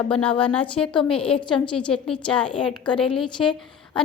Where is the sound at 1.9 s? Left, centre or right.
Centre.